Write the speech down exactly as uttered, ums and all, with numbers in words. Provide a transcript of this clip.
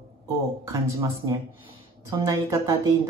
を感じますね。そんな言い方でいいんだ。